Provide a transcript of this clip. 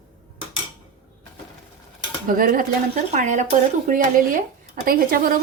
भगर घातल्यानंतर पाण्याला परत उकळी आलेली आहे. आता ह्याच्याबरोबर.